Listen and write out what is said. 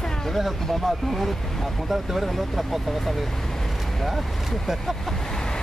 Te ves a tu mamá, al contrario, te va a regalar otra cosa, vas a ver. ¿Ya?